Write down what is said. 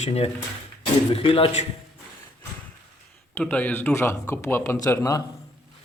Się nie wychylać. Tutaj jest duża kopuła pancerna.